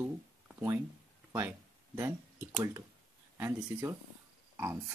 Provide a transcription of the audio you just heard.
2.5, then equal to, and this is your answer.